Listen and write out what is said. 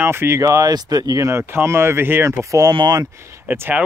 For you guys that you're gonna come over here and perform on. It's how